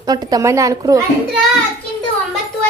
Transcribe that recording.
ಹೊಂಟತಮ್ಮ ಅನ್ಕರು. ಅಂದ್ರ ಆಕಿಂದು 9.